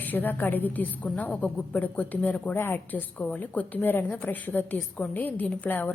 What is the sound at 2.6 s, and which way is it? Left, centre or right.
Speech, left.